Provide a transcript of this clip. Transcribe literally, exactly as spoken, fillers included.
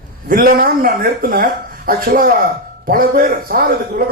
வில்லனான்னு நான் நிறுத்தினேன். ஆக்சுவலா பல பேர் சார் இதுக்கு.